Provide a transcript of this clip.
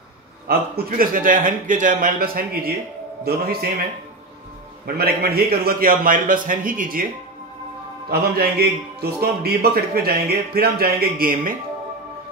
आप कुछ भी कर सकते हैं, चाहे हेन कीजिए चाहे माइल प्लस हेन कीजिए, दोनों ही सेम है, बट मैं रिकमेंड यही करूँगा कि आप माइल प्लस हेन ही कीजिए। तो अब हम जाएंगे दोस्तों, अब डीबग सेटिंग्स में जाएंगे, फिर हम जाएंगे गेम में।